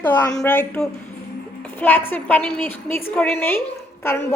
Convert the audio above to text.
তো আমরা একটু ফ্লাক্সের পানি মিক্স করে নেই, কারণ।